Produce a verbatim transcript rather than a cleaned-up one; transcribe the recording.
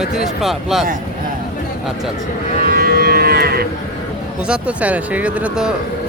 পঁয়ত্রিশ প্লাস। হ্যাঁ। আচ্ছা আচ্ছা, পঁচাত্তর চাইলে সেক্ষেত্রে তো।